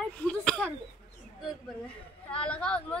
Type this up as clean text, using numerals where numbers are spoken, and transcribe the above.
புதுசாக இருக்கும். இது இருக்கு பாருங்க, அழகாக வந்து.